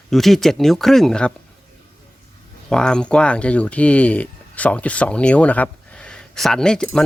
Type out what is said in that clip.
อยู่ที่ 7 นิ้วครึ่งนะครับ ความกว้างจะอยู่ที่ 2.2 นิ้วนะครับ สันนี่มัน